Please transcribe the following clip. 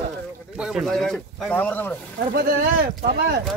సరిపోతే.